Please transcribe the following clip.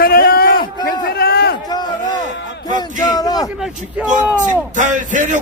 괜찮아! 괜찮아! 괜찮아! 주권 침탈 세력.